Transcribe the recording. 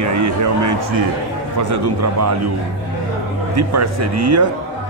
Aí realmente fazendo um trabalho de parceria.